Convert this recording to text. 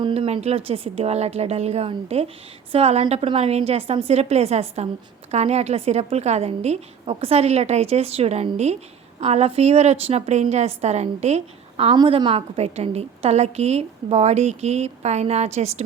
ముందు మెంటల్ వచ్చేసిద్ది వాళ్ళు అట్లా డల్గా ఉంటే. సో అలాంటప్పుడు మనం ఏం చేస్తాం, సిరప్లు వేసేస్తాము. కానీ అట్లా సిరప్లు కాదండి, ఒక్కసారి ఇలా ట్రై చేసి చూడండి. అలా ఫీవర్ వచ్చినప్పుడు ఏం చేస్తారంటే ఆముదం ఆకు పెట్టండి తలకి, బాడీకి, పైన చెస్ట్.